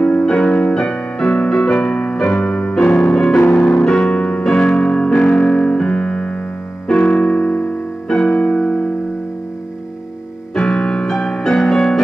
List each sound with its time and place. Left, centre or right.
0.2 s music: centre
2.2 s keyboard: left
2.7 s music: centre
3.3 s music: left
3.8 s music: centre
10.6 s music: centre